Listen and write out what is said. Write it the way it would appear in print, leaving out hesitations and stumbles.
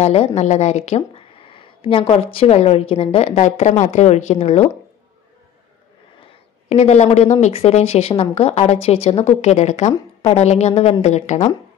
നല്ലതായിരിക്കും. ഞാൻ കുറച്ച് വെള്ളം ഒഴിക്കുന്നുണ്ട്. ഇതാ ഇത്ര മാത്രമേ ഒഴിക്കുന്നുള്ളൂ. ഇനി ഇതെല്ലാം കൂടി ഒന്ന് മിക്സ് ചെയ്തതിന് ശേഷം നമുക്ക് അടച്ചു വെച്ചൊന്ന് കുക്ക് ചെയ്തെടുക്കാം. പടവലങ്ങ ഒന്ന് വെന്ത് കിട്ടണം.